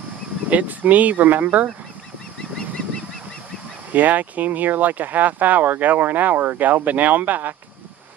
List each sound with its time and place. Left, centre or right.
0.5 s speech: right
3.9 s speech: right
6.6 s speech: right